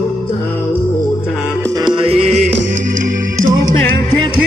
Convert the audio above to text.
เจ้าจากใจ โจกแบบเท่